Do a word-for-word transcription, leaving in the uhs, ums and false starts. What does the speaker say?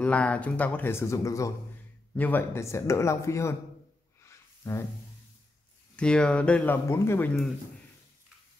Là chúng ta có thể sử dụng được rồi. Như vậy thì sẽ đỡ lãng phí hơn. Đấy. Thì đây là bốn cái bình.